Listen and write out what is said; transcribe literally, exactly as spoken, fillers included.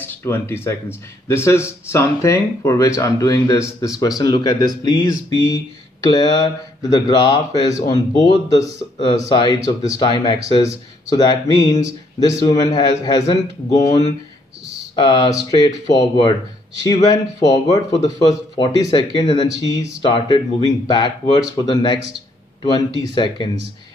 twenty seconds. This is something for which I'm doing this, this question. Look at this. Please be clear that the graph is on both the uh, sides of this time axis. So that means this woman has hasn't gone uh, straight forward. She went forward for the first forty seconds and then she started moving backwards for the next twenty seconds.